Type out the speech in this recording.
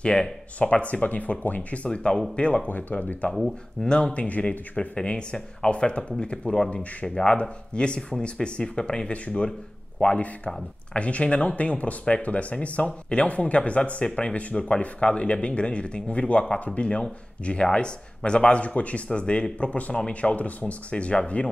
Que é só participa quem for correntista do Itaú pela corretora do Itaú, não tem direito de preferência, a oferta pública é por ordem de chegada e esse fundo em específico é para investidor qualificado. A gente ainda não tem um prospecto dessa emissão. Ele é um fundo que, apesar de ser para investidor qualificado, ele é bem grande, ele tem 1,4 bilhão de reais, mas a base de cotistas dele, proporcionalmente a outros fundos que vocês já viram